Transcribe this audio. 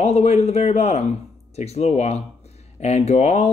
All the way to the very bottom. Takes a little while. And go all